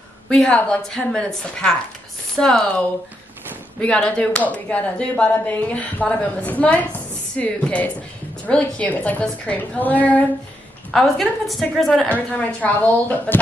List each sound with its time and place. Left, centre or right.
0.3 s speech: centre
3.8 s a woman's voice: centre
10.9 s a woman's voice: centre
12.1 s a woman's voice: centre